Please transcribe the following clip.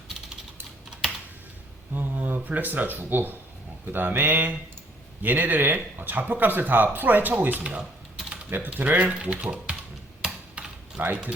Flex라 주고 그 다음에 얘네들의 좌표값을 다 풀어 헤쳐보겠습니다. Left를 auto로, right.